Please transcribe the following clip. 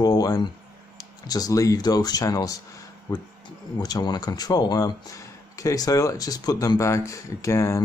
And just leave those channels which I want to control. Okay, so let's just put them back again.